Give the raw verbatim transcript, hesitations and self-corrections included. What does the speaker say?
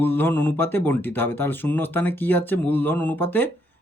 মূলধন অনুপাতে বন্টিত হবে। তাহলে শূন্যস্থানে কি আছে? মূলধন অনুপাতে।